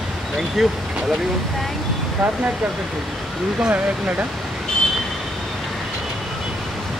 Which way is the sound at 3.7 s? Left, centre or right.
Right.